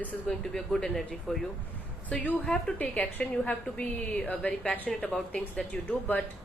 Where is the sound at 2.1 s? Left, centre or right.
Left.